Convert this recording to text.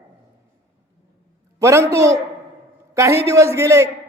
परंतु काही दिवस गेले.